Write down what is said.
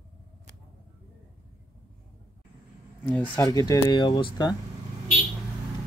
সার্কিটের এই অবস্থা।